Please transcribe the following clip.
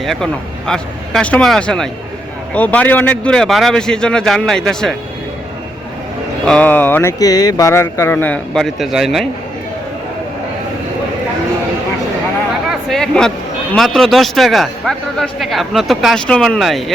এখনো কাস্টমার আসে নাই। ও বাড়ি অনেক দূরে, ভাড়া বেশি, এই জন্য যান নাই দেশে। ও অনেকে ভাড়ার কারণে বাড়িতে যায় নাই। মাত্র 10 টাকা। মাত্র 10 টাকা। আপনার তো কাস্টমার নাই।